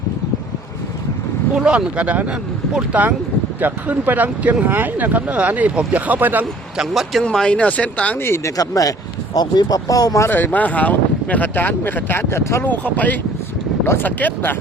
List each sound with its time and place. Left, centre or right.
1.5 s speech: centre
6.7 s speech: centre
7.3 s speech: centre
8.2 s speech: left
8.5 s speech: left
10.2 s speech: left
12.6 s speech: left
13.8 s speech: left
14.2 s speech: left